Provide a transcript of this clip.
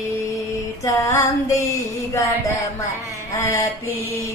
चंडीगढ़ में।